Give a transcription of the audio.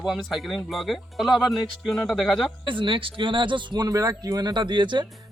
আমি সাইকেলিং ব্লগে। চলো আবার নেক্সট কিউএনএটা দেখা যাক। নেক্সট কিউএনএ আছে সুমন বেড়া, কিউএনএটা দিয়েছে।